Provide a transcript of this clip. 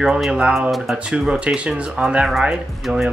You're only allowed 2 rotations on that ride. You're only